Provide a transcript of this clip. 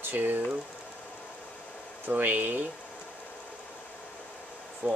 2, 3, 4.